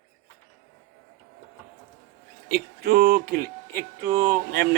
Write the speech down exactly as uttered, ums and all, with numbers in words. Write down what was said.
একটু একটু এমনি।